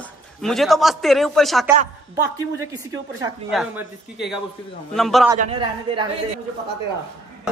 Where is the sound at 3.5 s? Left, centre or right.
Centre.